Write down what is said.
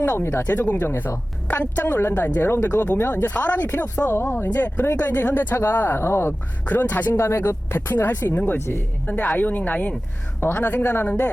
나옵니다. 제조 공정에서 깜짝 놀란다. 이제 여러분들 그거 보면 이제 사람이 필요 없어. 이제 그러니까 이제 현대차가 그런 자신감에 그 베팅을 할 수 있는 거지. 근데 아이오닉 9 하나 생산하는데.